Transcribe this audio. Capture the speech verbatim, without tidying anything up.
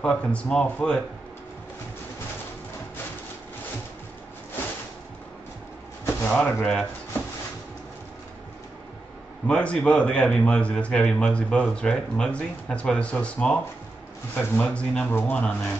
Fucking small foot. They're autographed. Muggsy Bogues. They gotta be Muggsy. That's gotta be Muggsy Bogues, right? Muggsy? That's why they're so small. Looks like Muggsy number one on there.